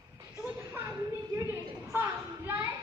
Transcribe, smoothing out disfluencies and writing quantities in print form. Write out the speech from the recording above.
It was 100, you're doing 100.